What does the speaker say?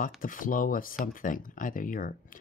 Block the flow of something, either your